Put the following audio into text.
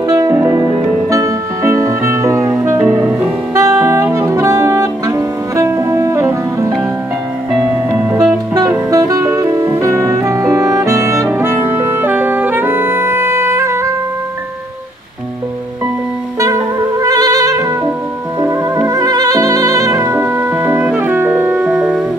(no speech)